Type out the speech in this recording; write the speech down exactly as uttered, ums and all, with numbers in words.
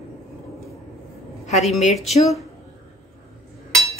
हरी मिर्च।